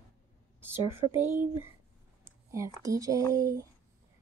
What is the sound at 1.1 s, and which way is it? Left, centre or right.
Speech, centre.